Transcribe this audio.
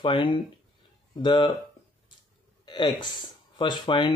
Find the x. First find.